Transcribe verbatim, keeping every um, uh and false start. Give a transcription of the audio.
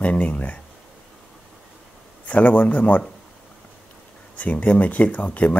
ไม่นิ่งเลย สารวนไปหมด สิ่งที่ไม่คิดก็เก็บ